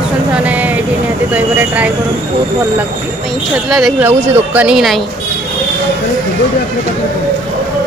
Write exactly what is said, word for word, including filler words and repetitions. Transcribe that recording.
ସେମାନେ ଏଇଠି ନିହାତି ଦହିବରା ଟ୍ରାଏ କରନ୍ତୁ, ବହୁତ ଭଲ ଲାଗୁଛି। ଇଚ୍ଛା ଥିଲା, ଦେଖିଲା ବେଳକୁ ସେ ଦୋକାନ ହିଁ ନାହିଁ।